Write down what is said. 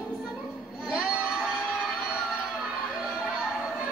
Summer?